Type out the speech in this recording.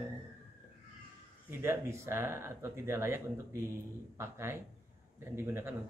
Tidak bisa atau tidak layak untuk dipakai dan digunakan.